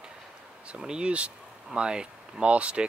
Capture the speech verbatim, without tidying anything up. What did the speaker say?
So I'm gonna use my mahl stick.